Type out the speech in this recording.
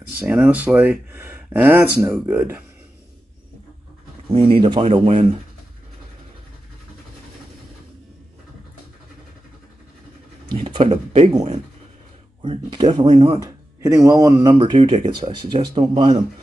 Santa in a sleigh. That's no good. We need to find a win. Need to find a big win. We're definitely not hitting well on the number 2 tickets. I suggest don't buy them.